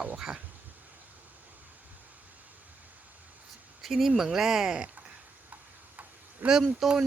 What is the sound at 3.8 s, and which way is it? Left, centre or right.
Speech, centre.